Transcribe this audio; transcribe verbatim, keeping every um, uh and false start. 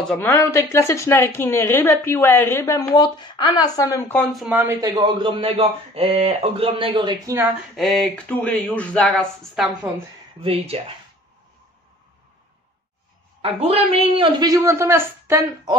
Mamy tutaj klasyczne rekiny, rybę piłę, rybę młot, a na samym końcu mamy tego ogromnego, e, ogromnego rekina, e, który już zaraz stamtąd wyjdzie. A górę myjni odwiedził natomiast ten